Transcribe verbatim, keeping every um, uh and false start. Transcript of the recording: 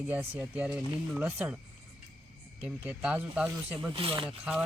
ગયા છે અત્યારે લીલું લસણ, કેમ કે તાજું તાજું છે બધું અને ખાવા.